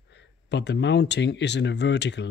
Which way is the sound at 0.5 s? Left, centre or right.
Left.